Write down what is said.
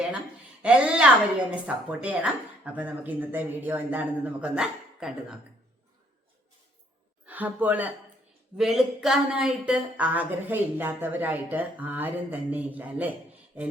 ചെയ്യണം, എല്ലാവരും എന്നെ സപ്പോർട്ട് ചെയ്യണം. അപ്പൊ നമുക്ക് ഇന്നത്തെ വീഡിയോ എന്താണെന്ന് നമുക്കൊന്ന് കണ്ടു നോക്കാം. അപ്പോൾ വെളുക്കാനായിട്ട് ആഗ്രഹമില്ലാത്തവരായിട്ട് ആരും തന്നെ ഇല്ല അല്ലേ?